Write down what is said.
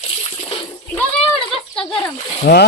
बघा एवढं बसतं गरम. हा.